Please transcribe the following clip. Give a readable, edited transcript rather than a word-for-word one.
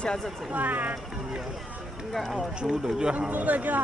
应该哦，租的就好了。租的就好。